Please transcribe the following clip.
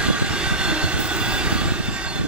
(no speech)